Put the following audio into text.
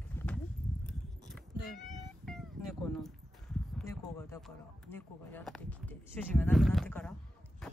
けどね。で、猫がだから猫がやってきて、主人が亡くなってから。